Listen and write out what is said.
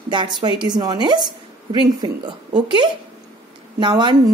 That's why it is known as ring finger. Okay. Now our